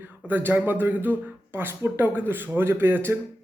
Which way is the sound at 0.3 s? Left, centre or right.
Right.